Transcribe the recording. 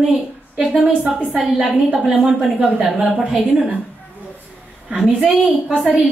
एकदमै शक्तिशाली लाग्ने, तपाईँलाई मनपर्ने कविताहरू मलाई पठाइदिनु न। हामी चाहिँ कसरी।